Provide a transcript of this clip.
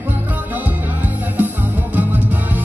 เพื่อรอทองใจและต้องมาพบมามันไว้